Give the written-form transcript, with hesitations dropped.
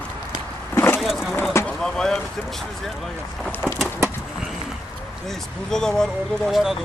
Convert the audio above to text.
Kolay gelsin arkadaşlar. Vallahi bayağı bitirmişsiniz ya. Kolay gelsin. Reis burada da var, orada da var.